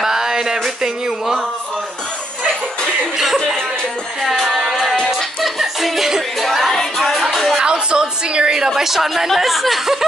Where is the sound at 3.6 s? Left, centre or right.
Centre.